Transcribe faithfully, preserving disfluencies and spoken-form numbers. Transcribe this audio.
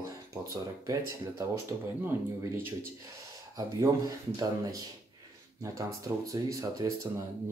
под сорок пять, для того, чтобы, ну, не увеличивать объем данной конструкции и, соответственно,